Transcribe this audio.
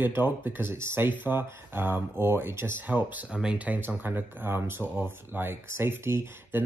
Your dog because it's safer, or it just helps maintain some kind of sort of like safety, then